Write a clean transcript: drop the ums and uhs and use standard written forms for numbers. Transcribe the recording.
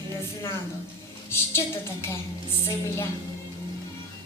Не знало, що то таке земля.